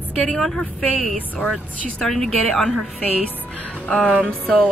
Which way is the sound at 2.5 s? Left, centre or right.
Left.